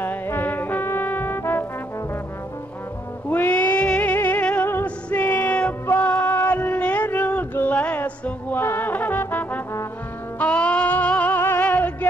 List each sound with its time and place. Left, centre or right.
0.0 s music: left
3.3 s a sound: left
4.8 s music: left